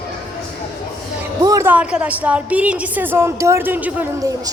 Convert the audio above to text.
Bu arada arkadaşlar, birinci sezon dördüncü bölümdeymiş.